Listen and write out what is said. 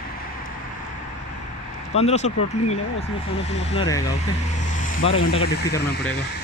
1500 total मिलेगा, उसमें खाना पीना अपना रहेगा। ओके, 12 घंटा का ड्यूटी करना पड़ेगा।